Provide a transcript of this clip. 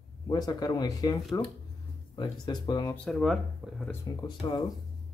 Voy a sacar un ejemplo para que ustedes puedan observar. Voy a dejar eso un costado.